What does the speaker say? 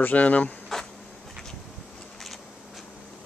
In them.